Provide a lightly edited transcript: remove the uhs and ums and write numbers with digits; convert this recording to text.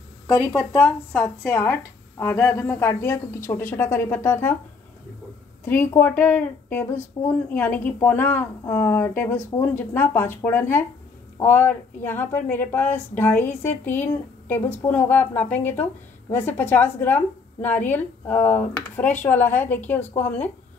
करी पत्ता 7 से 8, आधा आधा मैं काट दिया क्योंकि छोटा छोटा करी पत्ता था। 3/4 टेबल स्पून यानी कि पौना टेबल स्पून जितना पाँच फोड़न है। और यहाँ पर मेरे पास 2.5 से 3 टेबल स्पून होगा, आप नापेंगे तो। वैसे 50 ग्राम नारियल फ्रेश वाला है, देखिए उसको हमने।